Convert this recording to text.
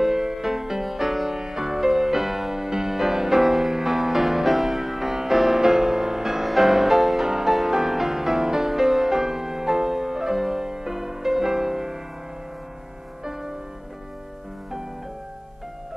(no speech)